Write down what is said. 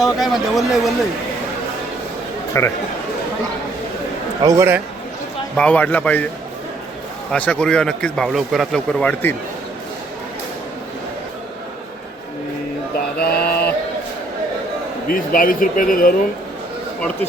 काय म्हणते, वल्लय वल्लय. खरं आहे, अवघड आहे. भाव वाढला पाहिजे. आशा करूया नक्कीच भाव लवकरात लवकर वाढतील. दादा, 20-22 रुपये ते धरून 38.